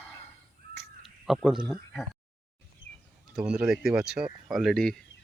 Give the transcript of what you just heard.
Of করে দিলাম। তো বন্ধুরা দেখতেই পাচ্ছ অলরেডি।